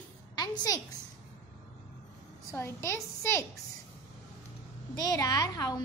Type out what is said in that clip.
and 6. So it is 6. There are how